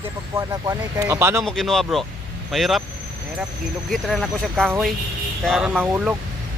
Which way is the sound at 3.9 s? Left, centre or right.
Centre.